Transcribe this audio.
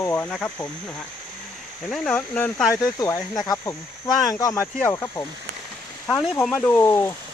นะครับผมนะฮะ เห็นไหมเนินทรายสวยๆนะครับผมว่างก็มาเที่ยวครับผม คราวนี้ผมมาดู